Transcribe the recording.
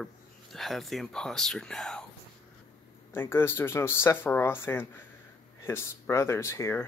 Have the imposter now. Thank goodness there's no Sephiroth and his brothers here.